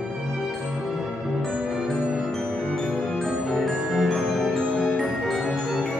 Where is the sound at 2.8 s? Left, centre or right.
Centre.